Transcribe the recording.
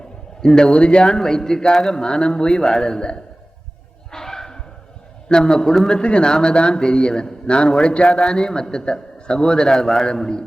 இந்த ஒரு ஜான் வயிற்றுக்காக மானம் போய் வாழறதா? நம்ம குடும்பத்துக்கு நாம தான் பெரியவன். நான் உழைச்சாதானே மற்ற சகோதரால் வாழ முடியும்.